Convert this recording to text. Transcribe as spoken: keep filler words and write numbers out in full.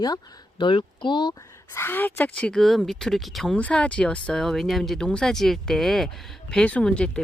넓고 살짝 지금 밑으로 이렇게 경사 지었어요. 왜냐하면 이제 농사 지을 때 배수 문제 때문에.